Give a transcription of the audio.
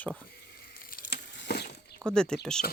Куди ти пішов?